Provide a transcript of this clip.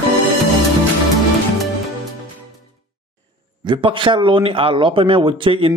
విపక్షాల్లోని ఆ లోపమే వచ్చే.